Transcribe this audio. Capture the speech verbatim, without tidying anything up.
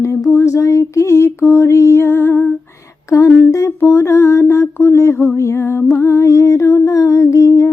বুঝাই কি করিয়া, কান্দে পরাণ আকুল হইয়া মায়ের লাগিয়া।